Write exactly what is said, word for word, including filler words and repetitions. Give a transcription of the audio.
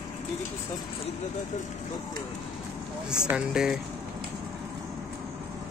Sunday.